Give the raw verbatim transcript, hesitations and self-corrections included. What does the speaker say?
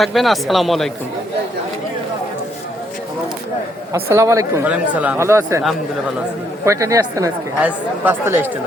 থাকবেন। আসসালামু আলাইকুম। আসসালামু আলাইকুম। ওয়ালাইকুম সালাম। ভালো আছেন? আলহামদুলিল্লাহ, ভালো আছি। কয়টা নিয়ে আসছেন আজকে? আজ পাঁচতলা এসেছিলাম।